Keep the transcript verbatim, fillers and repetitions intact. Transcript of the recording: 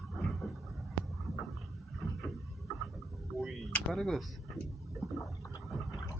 Uy. Karagöz.